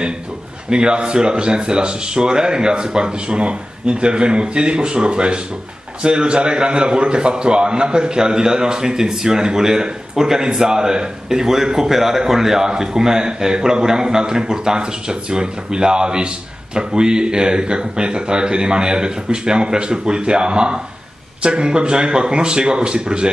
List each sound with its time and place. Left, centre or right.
0.7 s a man's voice: right